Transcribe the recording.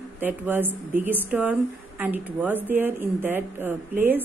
That was big storm, and it was there in that place.